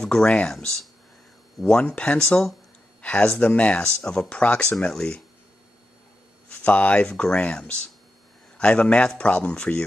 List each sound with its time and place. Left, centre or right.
0.0 s speech: centre
6.5 s speech: left